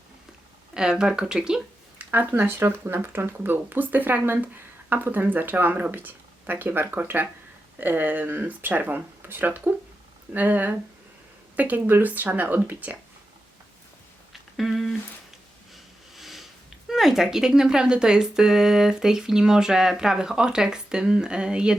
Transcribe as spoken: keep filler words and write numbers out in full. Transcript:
Warkoczyki. A tu na środku na początku był pusty fragment, a potem zaczęłam robić takie warkocze z przerwą po środku. Tak jakby lustrzane odbicie. No i tak, i tak naprawdę to jest w tej chwili morze prawych oczek z tym jednym.